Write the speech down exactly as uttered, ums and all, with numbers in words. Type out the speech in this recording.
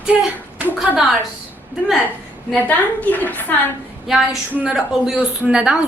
Bitti. Bu kadar. Değil mi? Neden gidip sen yani şunları alıyorsun? Neden?